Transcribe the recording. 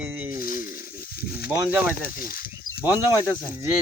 বন জমাইতেছি। বন জমাইতেছে? জি।